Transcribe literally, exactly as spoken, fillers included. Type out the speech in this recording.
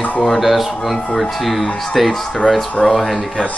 Four dash one four two states the rights for all handicapped.